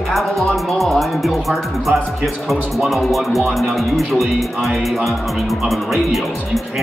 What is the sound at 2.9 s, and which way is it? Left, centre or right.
Speech, centre.